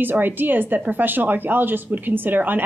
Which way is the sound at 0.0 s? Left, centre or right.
Right.